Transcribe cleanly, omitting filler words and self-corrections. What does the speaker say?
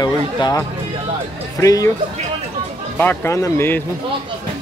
Hoje tá frio, bacana mesmo.